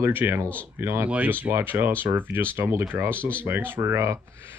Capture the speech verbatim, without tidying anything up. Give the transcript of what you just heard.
Other channels. You don't have to Like. just watch us, or if you just stumbled across us, thanks for uh,